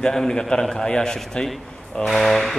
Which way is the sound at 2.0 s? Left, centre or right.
Centre.